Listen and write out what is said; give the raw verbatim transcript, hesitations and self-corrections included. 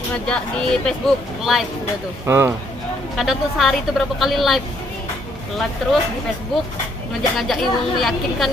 Ngajak di Facebook live gitu. Hmm. Kadang tuh sehari itu berapa kali live, live terus di Facebook, ngajak-ngajak ibu meyakinkan.